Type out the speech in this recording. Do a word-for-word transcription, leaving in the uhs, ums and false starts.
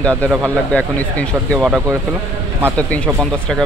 যাদের ভালো লাগবে এখন স্ক্রিনশট দিয়ে অর্ডার করে ফেলুন, মাত্র তিনশো পঞ্চাশ টাকা।